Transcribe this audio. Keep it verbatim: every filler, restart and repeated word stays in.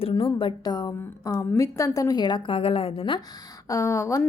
But ಮಿತ್ ಅಂತಲೂ ಹೇಳೋಕ್ಕಾಗಲ್ಲ ಇದನ್ನು. ಒಂದು.